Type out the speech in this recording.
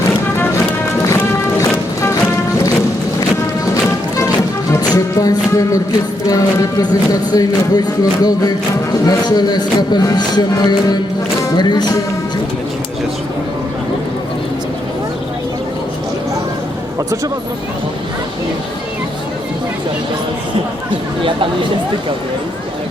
A przed Państwem Orkiestra Reprezentacyjna Wojsk Lądowych na czele z kapelmistrzem majorem Mariuszem A co trzeba zrobić? Ja tam nie się stykam, więc.